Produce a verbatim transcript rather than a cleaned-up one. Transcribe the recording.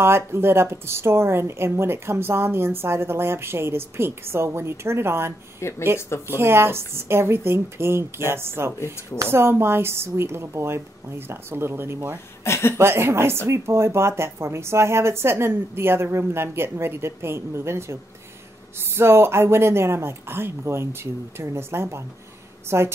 It lit up at the store, and, and when it comes on, the inside of the lampshade is pink. So when you turn it on, it It makes the flamingo casts everything pink. Yes, so That's cool. It's cool. So my sweet little boy, well, he's not so little anymore, but my sweet boy bought that for me. So I have it sitting in the other room, and I'm getting ready to paint and move into. So I went in there, and I'm like, I am going to turn this lamp on. So I